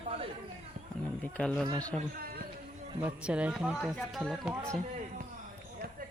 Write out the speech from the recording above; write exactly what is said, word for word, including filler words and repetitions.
মানে বিকালবেলা সব বাচ্চারা এখানে কাজ খেলা করছে।